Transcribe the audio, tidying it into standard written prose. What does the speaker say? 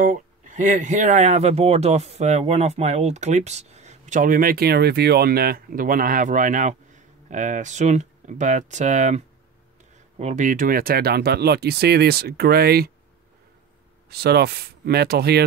Here I have a board of one of my old Klipsch, which I'll be making a review on the one I have right now soon, but we'll be doing a teardown. But look, you see this gray sort of metal here?